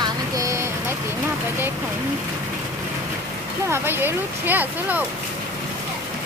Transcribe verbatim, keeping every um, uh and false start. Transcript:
Nó chơi lấy chuyện nào phải đây khủng. Nó mà bây giờ lúc xe xí luôn.